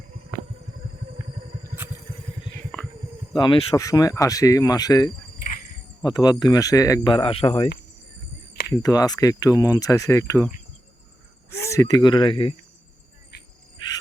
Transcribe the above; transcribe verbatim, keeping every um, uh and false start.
তো আমি সবসময় আসি, মাসে অথবা দুই মাসে একবার আসা হয়, কিন্তু আজকে একটু মন চাইছে একটু স্মৃতি করে রাখি।